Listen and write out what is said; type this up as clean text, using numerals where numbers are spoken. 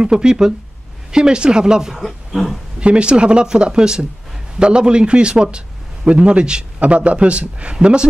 Group of people, he may still have love. He may still have a love for that person. That love will increase what? With knowledge about that person. The Messenger